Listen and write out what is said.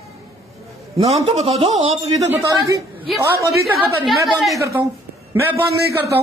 नाम तो बता दो। आप अभी तक बता रही थी, आप अभी तक बता रही। मैं बंद नहीं करता हूँ, मैं बंद नहीं करता हूँ।